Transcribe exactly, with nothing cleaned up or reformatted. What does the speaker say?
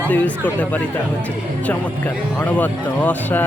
Use করতে পারি তা হচ্ছে চমৎকার, অনবদ্য, অসাধারণ।